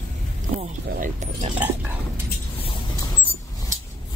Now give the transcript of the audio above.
Oh, I feel like putting it back.